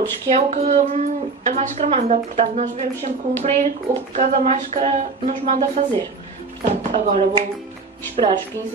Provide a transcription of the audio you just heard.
Que é o que a máscara manda. Portanto, nós devemos sempre cumprir o que cada máscara nos manda fazer. Portanto, agora vou esperar os 15